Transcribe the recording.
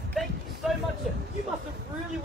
Thank you so much, sir. You must have really